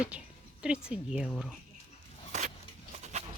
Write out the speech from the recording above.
30 євро.